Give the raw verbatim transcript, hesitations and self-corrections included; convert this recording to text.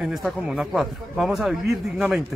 En esta Comuna cuatro. Vamos a vivir dignamente.